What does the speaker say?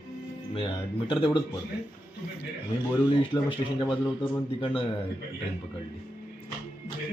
Metre तेवढंच पडतं. मी बोरिवली ईस्टला मग स्टेशनच्या बाजूला उतरलो आणि तिकडनं ट्रेन पकडली.